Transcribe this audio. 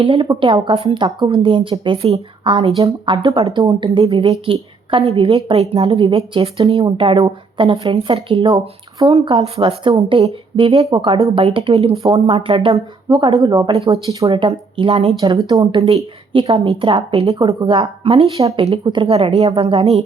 పిల్లలు పుట్టే అవకాశం తక్కువ ఉంది అని చెప్పేసి ఆ నిజం అడ్డుపడుతూ ఉంటుంది వివేక్కి. కానీ వివేక్ ప్రయత్నాలు వివేక్ చేస్తూనే ఉంటాడు. తన ఫ్రెండ్ సర్కిల్లో ఫోన్ కాల్స్ వస్తూ ఉంటే వివేక్ ఒక అడుగు బయటకు వెళ్ళి ఫోన్ మాట్లాడడం, ఒక అడుగు లోపలికి వచ్చి చూడటం ఇలానే జరుగుతూ ఉంటుంది. ఇక మిత్ర పెళ్లి కొడుకుగా, మనీషా పెళ్లి కూతురుగా రెడీ అవ్వంగానే.